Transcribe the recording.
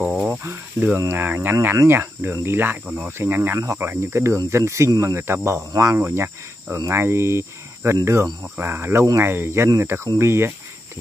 Có đường ngắn ngắn nha, đường đi lại của nó sẽ ngắn ngắn, hoặc là những cái đường dân sinh mà người ta bỏ hoang rồi nha, ở ngay gần đường hoặc là lâu ngày dân người ta không đi ấy. Thì